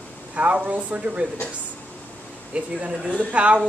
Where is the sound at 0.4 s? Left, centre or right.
Right.